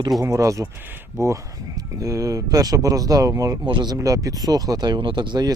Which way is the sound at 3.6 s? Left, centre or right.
Right.